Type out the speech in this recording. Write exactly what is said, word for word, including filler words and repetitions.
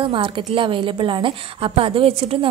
മാർക്കറ്റിൽ അവൈലബിൾ ആണ്. അപ്പോൾ അത് വെച്ചിട്ട്.